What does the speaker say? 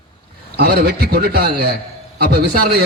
அவரை வெட்டி கொண்டுட்டாங்க. அப்ப விசாரணை.